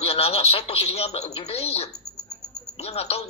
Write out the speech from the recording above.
Dia nanya, saya posisinya apa? Judaism. Dia nggak tahu.